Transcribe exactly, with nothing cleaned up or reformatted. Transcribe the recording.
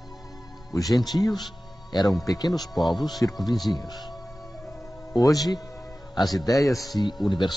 Os gentios eram pequenos povos circunvizinhos. Hoje, as ideias se universalizam.